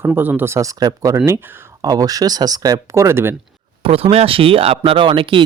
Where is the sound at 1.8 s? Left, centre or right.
Right.